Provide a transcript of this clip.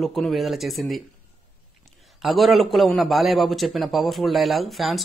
లుక్ను విడుదల చేసింది. అఘోర లుక్లో ఉన్న బాలయ్యబాబు చెప్పిన powerful dialogue fans.